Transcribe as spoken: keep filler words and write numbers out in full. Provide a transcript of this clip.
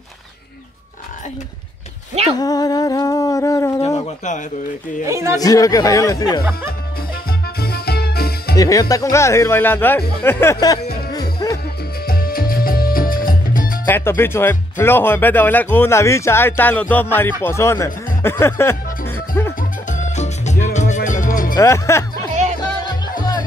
Ay. Ya no aguantaba esto de aquí. Sí, yo que yo le decía. Y yo está con ganas de ir bailando, ¿eh? Estos bichos flojos, en vez de bailar con una bicha, ahí están los dos mariposones. Yo no bailo solo.